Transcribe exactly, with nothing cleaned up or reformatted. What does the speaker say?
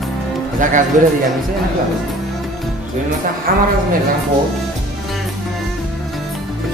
Zakaz beradigan bo'lsa, yana qilamiz. Bo'lmasa hamma razmerdan bor.